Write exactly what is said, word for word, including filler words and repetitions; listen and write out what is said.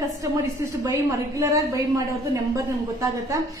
Customer ಇಷ್ಟಿಷ್ಟು by regular ಆಗಿ by ಮಾಡೋರ್ದು number ನಮ್ಗೆ ಗೊತ್ತಾಗುತ್ತೆ.